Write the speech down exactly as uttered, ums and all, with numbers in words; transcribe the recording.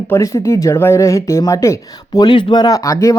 પરિસ્થિતિ જળવાઈ રહે તે માટે પોલીસ દ્વારા આગેવાન.